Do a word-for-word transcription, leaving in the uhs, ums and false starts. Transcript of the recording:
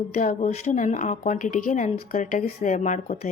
ಮುದ್ದೆ ಆಗುವಷ್ಟು ನಾನು ಆ ಕ್ವಾಂಟಿಟಿಗೆ ನಾನು ಕರೆಕ್ಟಾಗಿ ಮಾಡ್ಕೋತಾ.